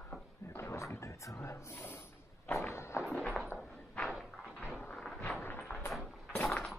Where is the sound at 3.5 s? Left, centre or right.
Left.